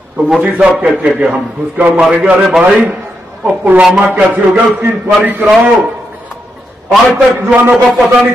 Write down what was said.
तो मोदी साहब कहते हैं कि हम घुसकर मारेंगे। अरे भाई, और पुलवामा कैसे हो गया उसकी इंक्वायरी कराओ। आज तक जवानों का पता नहीं।